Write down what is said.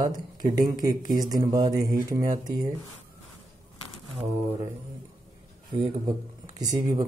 Kidding के 21 दिन बाद ये हीट में आती है और किसी भी।